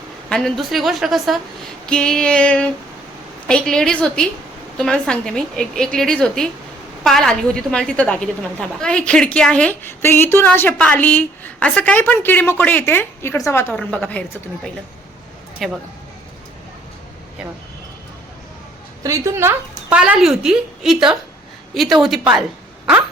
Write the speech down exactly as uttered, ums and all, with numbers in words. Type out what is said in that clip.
आणि दुसरी गोष्ट कसं की एक लेडीज होती, तुम्हाला सांगते मी, एक एक लेडीज होती, पाल आली होती. तुम्हाला तिथं दाखवते, तुम्हाला थांबा. ही खिडकी आहे, तर इथून असे पाली असं काही पण किडे मकोडे येते. इकडचं वातावरण बघा बाहेरचं तुम्ही पहिलं. हे बघा, हे बघा. तर इथून ना पाल आली होती, इथं इथं होती पाल. आ.